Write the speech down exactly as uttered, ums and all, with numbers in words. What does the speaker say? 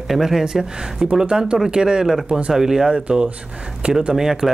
emergencia y por lo tanto requiere de la responsabilidad de todos. Quiero también aclarar